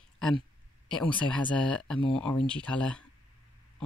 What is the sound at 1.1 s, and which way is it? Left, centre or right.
Speech, centre.